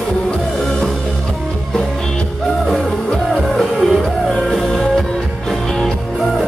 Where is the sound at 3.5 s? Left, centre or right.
Centre.